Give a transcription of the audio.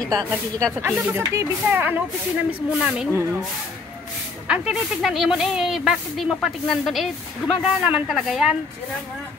Nakikita sa TV. Ano sa TV sa ano, opisina mismo namin. Ang tinitignan imon eh, bakit di mo patignan doon? Eh, gumagana naman talaga yan.